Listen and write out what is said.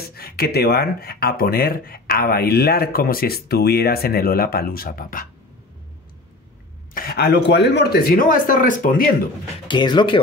Que te van a poner a bailar como si estuvieras en el Lollapalooza, papá. A lo cual el Mortecino va a estar respondiendo. ¿Qué es lo que